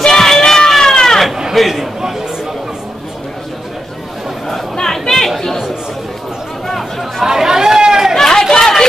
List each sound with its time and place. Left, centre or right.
0.0 s crowd: centre
0.7 s goat: centre
1.0 s sheep: centre
1.6 s a man's voice: centre
5.0 s chatter: centre
6.7 s chatter: centre
7.2 s chatter: centre
8.2 s chatter: centre